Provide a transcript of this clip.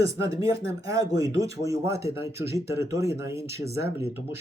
З надмірним его йдуть воювати на чужі території, на інші землі, тому